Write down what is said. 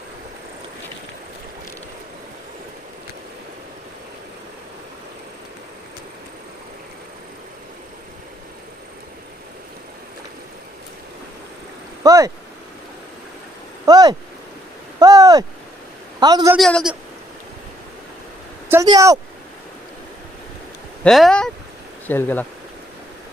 ओए ओए ओए, आओ तो जल्दी आओ, जल्दी जल्दी आओ। हे चल गला।